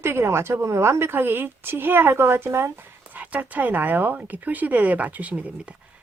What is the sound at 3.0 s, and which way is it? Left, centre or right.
Speech, right.